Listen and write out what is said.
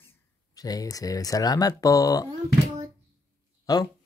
Say salamat po. Salamat. Oh.